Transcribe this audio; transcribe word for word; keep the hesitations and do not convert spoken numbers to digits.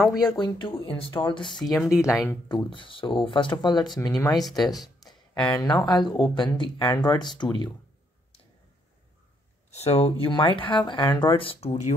Now we are going to install the C M D line tools. So first of all, let's minimize this, and now I'll open the Android Studio. So you might have Android Studio.